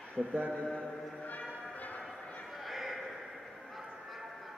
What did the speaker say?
Татами.